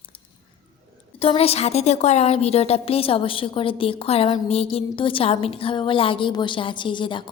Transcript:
তোমরা সাথে থেকো আর আমার ভিডিওটা প্লিজ অবশ্যই করে দেখো। আর আমার মেয়ে কিন্তু চাউমিন খাবে বলে আগেই বসে আছে, এই যে দেখো।